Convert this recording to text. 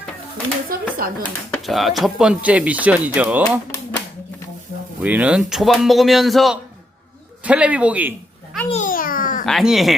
오늘 서비스 안 좋네. 자, 첫 번째 미션이죠. 우리는 초밥 먹으면서 텔레비 보기. 아니에요. 아니에요.